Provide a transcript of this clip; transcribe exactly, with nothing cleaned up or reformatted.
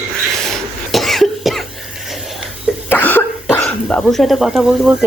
বাবুর সাথে কথা বলতে বলতে।